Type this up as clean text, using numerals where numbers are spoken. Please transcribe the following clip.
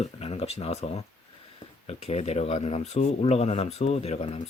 라는 값이 나와서 이렇게 내려가는 함수, 올라가는 함수, 내려가는 함수.